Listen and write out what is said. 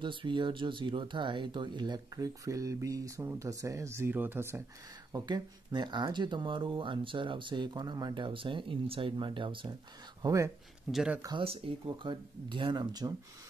The sphere જો zero થાય તો ઇલેક્ટ્રિક ફિલ્ડ બી શું થશે? ઝીરો થશે, ઓકે? ને આ જે તમારો આન્સર આવશે એ કોના માટે આવશે? ઇનસાઇડ માટે આવશે. હવે જરા ખાસ એક વખત ધ્યાન આપજો.